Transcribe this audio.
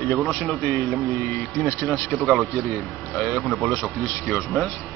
Γεγονός είναι ότι οι κλίνες ξήρανσης και το καλοκαίρι έχουν πολλές οχλήσεις και οσμές.